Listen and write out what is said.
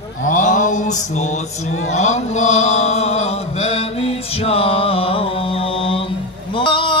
A uz to su Allah veličao.